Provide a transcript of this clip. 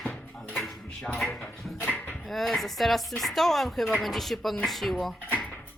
Ale już wisiało, także. Jezus, teraz tym stołem chyba będzie się podnosiło.